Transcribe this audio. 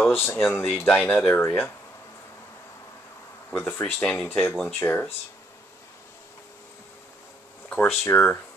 In the dinette area with the freestanding table and chairs. Of course, your